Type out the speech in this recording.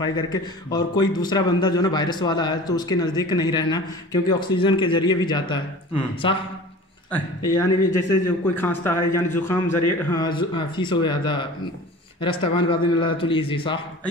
करके, और कोई दूसरा बंदा जो है ना वायरस वाला है तो उसके नज़दीक नहीं रहना, क्योंकि ऑक्सीजन के ज़रिए भी जाता है, صح؟ يعني जैसे जो कोई खांसता है, यानी जुकाम ज़रिए, हाँ, في سوي هذا رستبان بعدين لا easy، صح؟